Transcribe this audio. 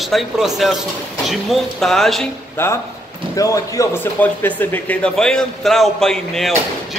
Está em processo de montagem, tá? Então aqui, ó, você pode perceber que ainda vai entrar o painel de